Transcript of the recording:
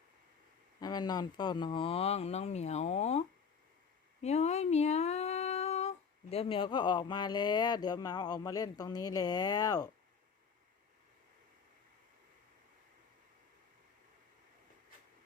ให้มันนอนเฝ้าน้อง น้องเหมียว เหมียวเอ้ยเหมียว เดี๋ยวเหมียวก็ออกมาแล้ว เดี๋ยวเหมียวออกมาเล่นตรงนี้แล้ว